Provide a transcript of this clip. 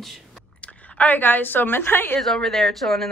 Alright guys, so Midnight is over there chilling in